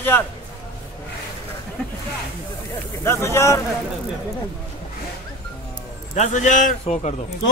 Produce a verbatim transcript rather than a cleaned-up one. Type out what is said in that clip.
हजार, दस हजार, दस हजार, सौ कर दो।